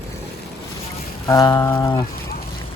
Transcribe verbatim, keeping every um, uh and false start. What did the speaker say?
Ah.